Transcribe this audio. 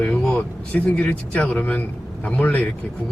이거 시승기를 찍자 그러면 남몰래 이렇게.